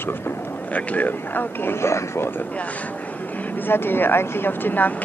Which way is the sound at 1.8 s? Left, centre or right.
Left.